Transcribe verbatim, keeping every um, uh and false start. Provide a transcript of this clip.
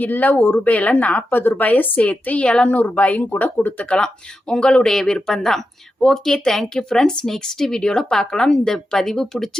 இல்லை ஒருவேளை நாற்பது ரூபாயை சேர்த்து எழுநூறுபாயும் கூட கொடுத்துக்கலாம். உங்களுடைய விருப்பம்தான். Okay, thank you friends. Next வீடியோவில் பார்க்கலாம். இந்த பதிவு பிடிச்சி.